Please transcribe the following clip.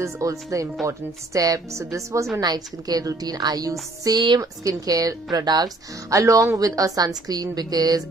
Is also the important step. So this was my night skincare routine. I use same skincare products along with a sunscreen because